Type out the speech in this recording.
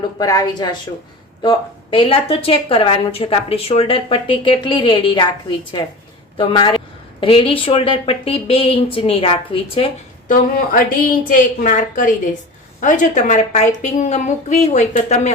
ઉપર આવી જશું. તો પહેલાં તો ચેક કરવાનું છે કે આપણી શોલ્ડર પટ્ટી કેટલી રેડી રાખવી છે. તો મારે રેડી શોલ્ડર પટ્ટી 2 ઇંચની રાખવી છે, તો હું 2.5 ઇંચે એક માર્ક કરી દઈશ. હવે જો તમારે પાઇપિંગ મૂકવી હોય તો તમે